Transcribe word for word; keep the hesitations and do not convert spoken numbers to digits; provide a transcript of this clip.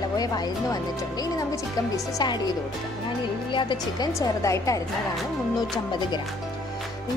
നല്ലപോലെ വഴന്ന് വന്നിട്ടുണ്ട്. ഇനി നമുക്ക് chicken pieces add ചെയ്ത് കൊടുക്കാം. ഞാൻ എല്ലില്ലാത്ത ചിക്കൻ ചെറുതായിട്ട് അരിഞ്ഞതാണ്, മുന്നൂറ്റമ്പത് ഗ്രാം.